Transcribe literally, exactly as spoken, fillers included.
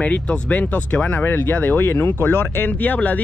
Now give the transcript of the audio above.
Meritos Ventos que van a ver el día de hoy en un color endiabladísimo.